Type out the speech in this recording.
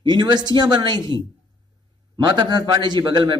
यूनिवर्सिटियां बन रही थी। माता प्रसाद पांडे जी बगल में।